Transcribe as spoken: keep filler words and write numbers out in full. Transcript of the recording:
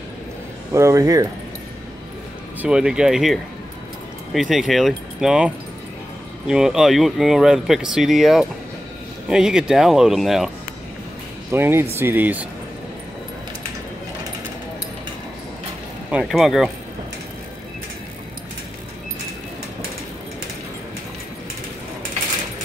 What over here? See what they got here. What do you think, Haley? No? You want, oh, you, you want to rather pick a C D out? Yeah, you could download them now. Don't even need the C Ds. All right, come on, girl.